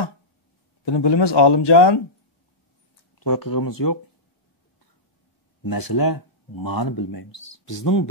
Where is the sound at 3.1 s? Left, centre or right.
Left.